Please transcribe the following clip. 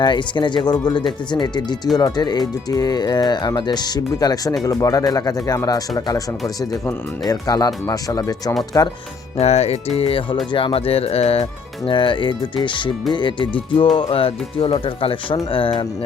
স্ক্রিনে যে গরুগুলি দেখতেছেন এটি দ্বিতীয় লটের। এই দুটি আমাদের শিব্বি কালেকশন, এগুলো বর্ডার এলাকা থেকে আমরা আসলে কালেকশন করেছি। দেখুন এর কালার মার্শাল্লাহ বেশ চমৎকার। এটি হলো যে আমাদের এই দুটি শিব্বি, এটি দ্বিতীয় লটের কালেকশন।